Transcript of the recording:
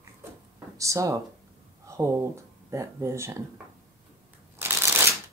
So, hold that vision.